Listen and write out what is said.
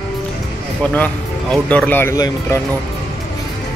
आपण आउटडोअरला आलेलो आहे मित्रांनो.